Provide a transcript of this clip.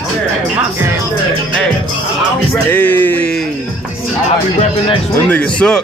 Hey. I'll be repping next week. Them niggas suck.